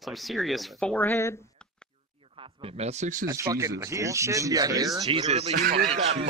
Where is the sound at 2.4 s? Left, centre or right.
Centre.